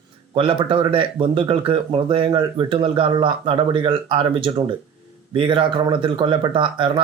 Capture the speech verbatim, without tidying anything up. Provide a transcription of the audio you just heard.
കൊല്ലപ്പെട്ടവരുടെ ബന്ധുക്കൾക്ക് മൃതദേഹങ്ങൾ വിട്ടുനൽകാനുള്ള നടപടികൾ ആരംഭിച്ചിട്ടുണ്ട്. ഭീകരാക്രമണത്തിൽ കൊല്ലപ്പെട്ട എറണാകുളം.